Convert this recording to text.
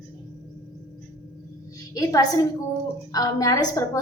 ఈ పర్సన్ మీకు marriage propose.